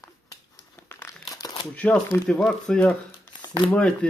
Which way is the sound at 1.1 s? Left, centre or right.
Left.